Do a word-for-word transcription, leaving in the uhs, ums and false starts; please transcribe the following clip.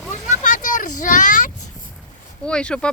Можно подержать? Ой, що.